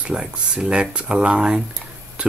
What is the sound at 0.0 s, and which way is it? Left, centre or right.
Speech, centre.